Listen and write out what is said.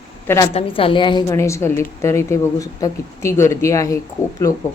तर आता मी चालले आहे गणेश गल्लीत. तर इथे बघू शकता किती गर्दी आहे, खूप लोक.